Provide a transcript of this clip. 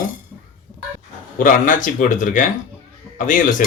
ஒரு அன்னாச்சி பூ எடுத்திருக்கேன், அதையும் இதில்.